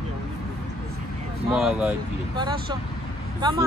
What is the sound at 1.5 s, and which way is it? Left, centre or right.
Speech, centre.